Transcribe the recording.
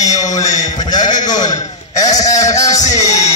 Oleh penjaga gol SFFC.